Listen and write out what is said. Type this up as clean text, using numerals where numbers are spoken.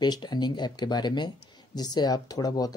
Best earning app के बारे में, जिससे आप थोड़ा बहुत।